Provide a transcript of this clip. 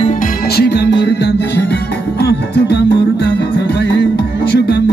چی بمردم چی آه تو بمردم تو. چو.